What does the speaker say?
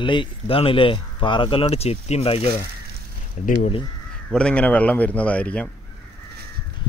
അല്ലേ, ഇതാണല്ലേ പാറക്കല്ലോണ്ട് ചെത്തി ഉണ്ടാക്കിയതാ. അടിപൊളി. ഇവിടെ നിന്ന് ഇങ്ങനെ വെള്ളം വരുന്നതായിരിക്കാം.